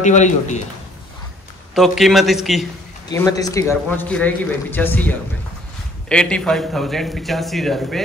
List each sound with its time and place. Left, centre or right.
0.0 s a man's voice: centre
1.8 s a man's voice: centre